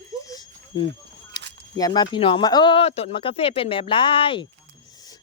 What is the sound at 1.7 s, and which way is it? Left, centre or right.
Speech, centre.